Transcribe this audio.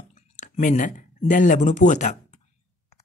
මෙන්න දැන් ලැබුණු පුවතක්.